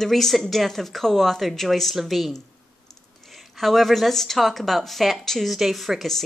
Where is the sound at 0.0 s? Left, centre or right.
Centre.